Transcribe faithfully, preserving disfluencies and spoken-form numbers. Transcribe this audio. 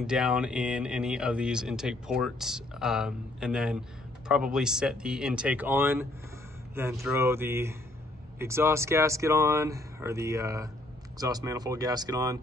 Down in any of these intake ports, um, and then probably set the intake on, then throw the exhaust gasket on, or the uh, exhaust manifold gasket on.